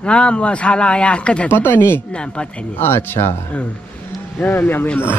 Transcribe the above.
पता नहीं। ना, पता नहीं। अच्छा।